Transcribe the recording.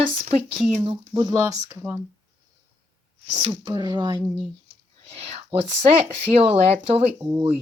З Пекіну, будь ласка, вам. Суперранній. Оце фіолетовий. Ой.